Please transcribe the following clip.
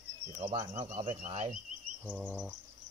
สิเข้าบ้านเฮาก็เอาไปขาย อ๋อ